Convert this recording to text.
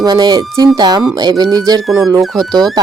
মানে চিনতাম, এবার নিজের কোনো লোক হতো।